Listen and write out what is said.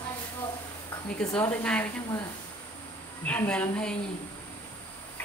Mi cà gió được ngay với chắc mơ. Không về làm hay nhỉ.